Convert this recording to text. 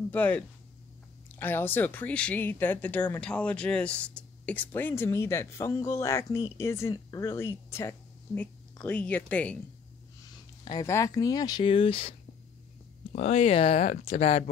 But I also appreciate that the dermatologist explained to me that fungal acne isn't really technically a thing. I have acne issues. Well, yeah, that's a bad